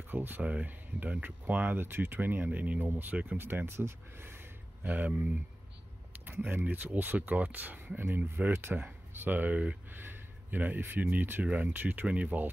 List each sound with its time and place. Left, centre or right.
0.1 s speech: right
0.4 s speech: right
1.8 s speech: right
4.8 s speech: right
6.4 s speech: right
9.8 s speech: right
11.4 s speech: right